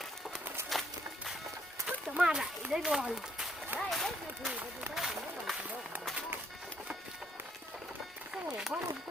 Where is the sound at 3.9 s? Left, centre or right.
Centre.